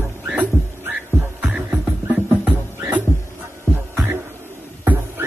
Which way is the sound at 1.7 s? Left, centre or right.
Right.